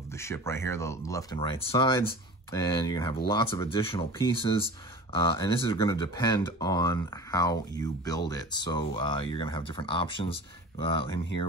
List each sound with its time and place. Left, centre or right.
0.1 s speech: centre